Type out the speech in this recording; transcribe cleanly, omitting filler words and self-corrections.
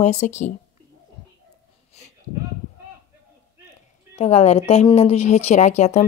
Essa aqui. Então, galera, terminando de retirar aqui a